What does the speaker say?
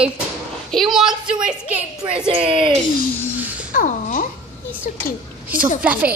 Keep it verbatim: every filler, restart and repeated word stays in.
He wants to escape prison. Aw, he's so cute. He's so fluffy.